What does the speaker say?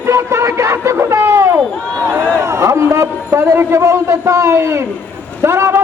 তারা কি আছে কোথাও? আমরা তাদেরকে বলতে চাই, যারা।